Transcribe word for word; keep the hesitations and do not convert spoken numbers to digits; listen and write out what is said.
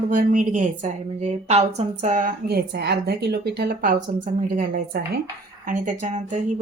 भर मीठ घ्यायचं आहे, म्हणजे पाव चमचा घ्यायचा आहे. अर्धा किलो पिठाला पाव चमचा मीठ घालायचं आहे. आणि त्याच्यानंतर ही.